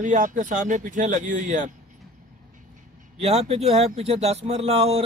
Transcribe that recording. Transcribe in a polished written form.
अभी आपके सामने पीछे लगी हुई है। यहाँ पे जो है पीछे 10 मरला और